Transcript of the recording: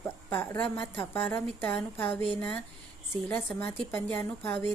paramatthapāramitānubhāvena sīlasamādhipaññānubhāvena.